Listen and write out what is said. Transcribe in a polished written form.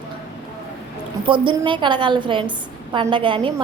పొద్దున్నే కడగాలి ఫ్రెండ్స్ పండగ అని.